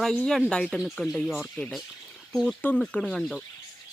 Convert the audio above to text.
നിറയെ ഉണ്ടായിട്ട് നിൽക്കുന്നുണ്ട് ഈ ഓർക്കിഡ്. പൂത്തും നിൽക്കണ കണ്ടു.